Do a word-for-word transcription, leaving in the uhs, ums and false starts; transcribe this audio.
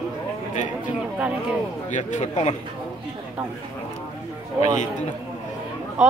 Bây giờ chuột tông này. Tông. Ôi.